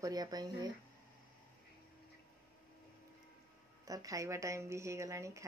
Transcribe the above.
କରିବା ପାଇଁ ହୁଏ। ତାର ଖାଇବା ଟାଇମ୍ ବି ହେଇଗଲାଣି।